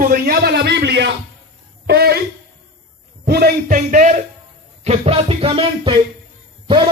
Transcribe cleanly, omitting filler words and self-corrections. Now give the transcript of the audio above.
Escudriñaba la Biblia, hoy pude entender que prácticamente todo.